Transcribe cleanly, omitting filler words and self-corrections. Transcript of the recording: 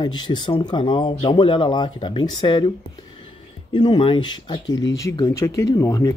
descrição do canal, dá uma olhada lá que tá bem sério. E no mais, aquele gigante, aquele enorme,